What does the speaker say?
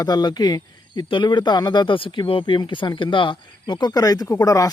ఖాతాల్లోకి ఈ తొలి విడత అన్నదాత సుఖీభవ PM Kisan కింద ఒక్కొక్క రైతుకు కూడా రాష్ట్ర